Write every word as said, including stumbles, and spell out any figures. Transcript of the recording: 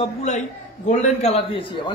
সবগুলাই golden colour দিয়েছি।